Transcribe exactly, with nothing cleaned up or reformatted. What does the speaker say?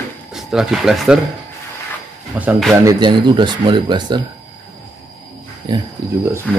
Setelah diplester, masang granit yang itu udah semua diplester. Ya, itu juga semua.